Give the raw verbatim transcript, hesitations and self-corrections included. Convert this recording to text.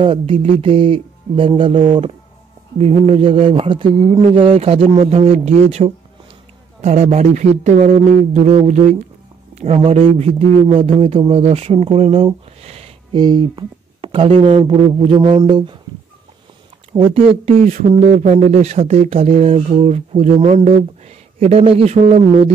দিল্লিতে, ব্যাঙ্গালোর, বিভিন্ন জায়গায়, ভারতের বিভিন্ন জায়গায় কাজের মাধ্যমে গিয়েছো, তারা বাড়ি ফিরতে পারোনি দুর্গাপুজোয়। আমার এই ভিডিওর মাধ্যমে তোমরা দর্শন করে নাও এই কালীনারায়ণপুরের পুজো মণ্ডপ। অতি একটি সুন্দর প্যান্ডেলের সাথে কালীনারায়ণপুর পুজো মণ্ডপ। এটা নাকি শুনলাম নদী।